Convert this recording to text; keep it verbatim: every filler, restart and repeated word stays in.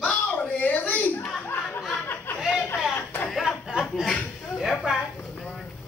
Borrowed is either. That's right.